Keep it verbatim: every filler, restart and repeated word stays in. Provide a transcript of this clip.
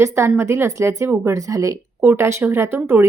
राजस्थानमधील असल्याचे उघड झाले. कोटा शहरातून टोळी.